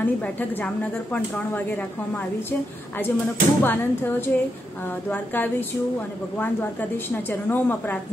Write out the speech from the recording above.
બેઠક જામનગર પણ 3 વાગે રાખવામાં આવી છે. આજે મને ખૂબ આનંદ થયો છે. દ્વારકા આવી છું અને ભગવાન દ્વારકાધીશના ચરણોમાં પ્રાર્થના.